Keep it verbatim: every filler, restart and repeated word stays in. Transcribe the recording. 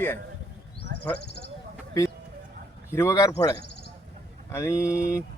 आहे फळ पे हिरवगार फळ आहे आणि.